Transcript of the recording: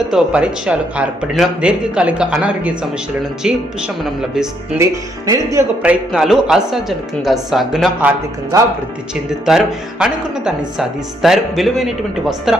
తో పరిచయాలు ఏర్పడిన దీర్ఘకాలిక అనారోగ్య సమస్యల నుంచి ఉపశమనం లభిస్తుంది. నిరుద్యోగ ప్రయత్నాలు ఆశాజనకంగా సాగున. ఆర్థికంగా వృద్ధి చెందుతారు. అనుకున్న దాన్ని సాధిస్తారు. విలువైనటువంటి వస్త్ర